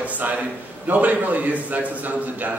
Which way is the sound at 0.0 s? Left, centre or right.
Right.